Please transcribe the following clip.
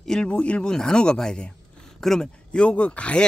일부 일부 나누어 봐야 돼요. 그러면 요거 가에.